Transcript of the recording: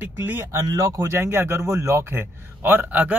Unlock हो जाएंगे अगर वो लॉक है। और अगर